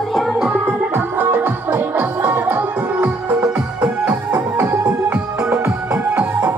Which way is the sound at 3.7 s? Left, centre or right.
Centre.